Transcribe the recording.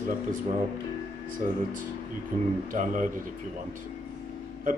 It up as well so that you can download it if you want. Hope.